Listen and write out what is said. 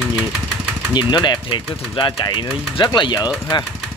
Nhìn nó đẹp thiệt chứ thực ra chạy nó rất là dở ha.